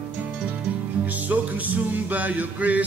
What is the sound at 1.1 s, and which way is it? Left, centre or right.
Music, right.